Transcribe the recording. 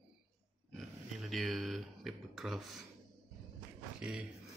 Inilah dia paper craft. Okay.